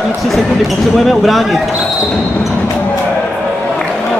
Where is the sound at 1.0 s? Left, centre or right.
Centre.